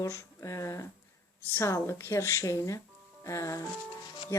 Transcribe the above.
Sağlık, her şeyini.